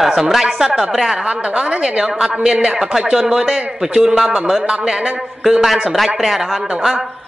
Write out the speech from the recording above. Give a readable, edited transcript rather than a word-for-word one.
សម្រេចសិតតែព្រះអរហន្តទាំងអស់ណាញាតិញោម អត់មានអ្នកបឋិជនមួយទេ។ បញ្ជូនមក 10010 នាក់ហ្នឹង គឺបានសម្រេចព្រះអរហន្តទាំងអស់។